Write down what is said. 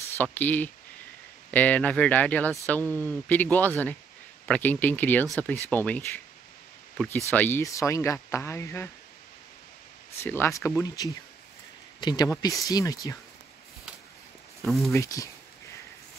Só que, na verdade, elas são perigosas, né? Pra quem tem criança, principalmente. Porque isso aí só engatar já se lasca bonitinho. Tem até uma piscina aqui, ó. Vamos ver aqui.